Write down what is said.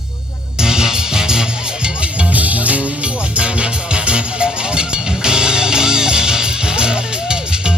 (no speech)